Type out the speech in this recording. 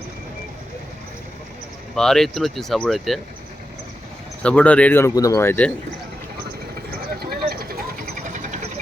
భారీ ఎత్తున వచ్చింది సపోటా అయితే. సపోటా రేటు కనుక్కుందాం మనం అయితే.